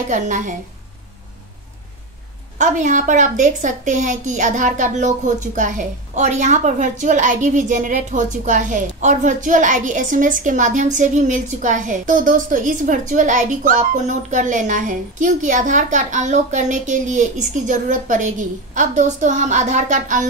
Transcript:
करना है। अब यहाँ पर आप देख सकते हैं कि आधार कार्ड लॉक हो चुका है और यहाँ पर वर्चुअल आईडी भी जनरेट हो चुका है और virtual ID SMS के माध्यम से भी मिल चुका है। तो दोस्तों, इस वर्चुअल आईडी को आपको नोट कर लेना है क्योंकि आधार कार्ड अनलॉक करने के लिए इसकी जरूरत पड़ेगी। अब दोस्तों, हम आधार कार्ड।